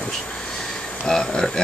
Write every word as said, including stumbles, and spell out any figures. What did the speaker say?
Uh,